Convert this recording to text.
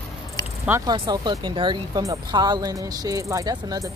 My car's so fucking dirty from the pollen and shit. Like, that's another